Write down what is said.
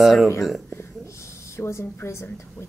Serbia. He was imprisoned with.